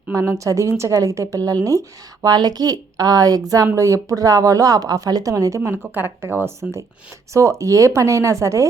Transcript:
మనం చదివించగలిగితే పిల్లల్ని, వాళ్ళకి ఆ ఎగ్జామ్లో ఎప్పుడు రావాలో ఆ ఫలితం అనేది మనకు కరెక్ట్గా వస్తుంది. సో ఏ పనైనా సరే.